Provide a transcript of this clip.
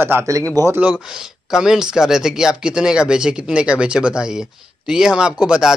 बताते, लेकिन बहुत लोग कमेंट्स कर रहे थे कि आप कितने का बेचे, कितने का बेचे बताइए। तो ये हम आपको बता।